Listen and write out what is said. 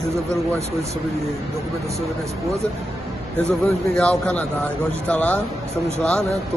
Resolvendo algumas coisas sobre documentação da minha esposa, resolvemos migrar ao Canadá. Agora a gente está lá, estamos lá, né?